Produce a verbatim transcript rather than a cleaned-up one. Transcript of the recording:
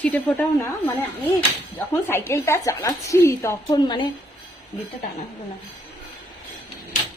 ছিটে ফোটাও না, মানে আমি যখন সাইকেলটা চালাচ্ছি তখন মানে গেটটা টানা হলো না।